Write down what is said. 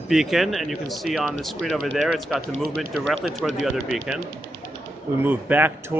Beacon, and you can see on the screen over there, it's got the movement directly toward the other beacon. We move back toward